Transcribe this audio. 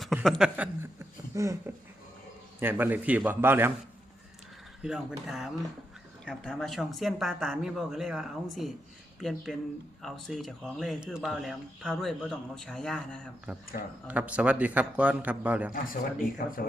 ใหญ่บ้านเลขที่บ่บ้าวแหลม พี่น้องเพิ่นถามครับถามว่าช่องเซียนปลาตาลมีบ่ก็เลยว่าเอาสิเปลี่ยนเป็นเอาซื้อเจากของเลยคือบ่าวแหลมพารวยบ่ต้องเอาฉายานะครับ ครับ ครับ ครับสวัสดีครับก้อนครับบ้าวแหลม สวัสดีครับ